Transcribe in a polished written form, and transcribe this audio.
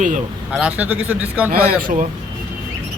পেয়ে যাবো। আর আসলে তো কিছু ডিসকাউন্ট হয়ে যাবে। 100 বার।